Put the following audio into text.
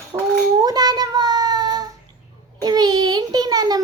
ఓ నానమ్మ, ఇవేంటి నానమ్మ?